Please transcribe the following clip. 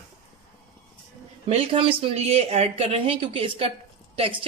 Milk हम इसलिए add कर रहे हैं क्योंकि इसका टेक्सचर।